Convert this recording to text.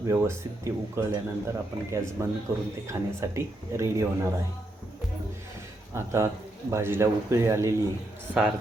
व्यवस्थित ती उकळल्यानंतर आपण गॅस बंद करून ते खाण्यासाठी रेडी होणार आहे. आता भाजीला उकळी आलेली आहे. सार.